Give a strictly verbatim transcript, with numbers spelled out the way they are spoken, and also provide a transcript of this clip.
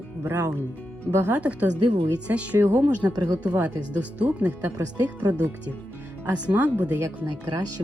Брауні. Багато хто здивується, що його можна приготувати з доступних та простих продуктів, а смак буде як в найкращому.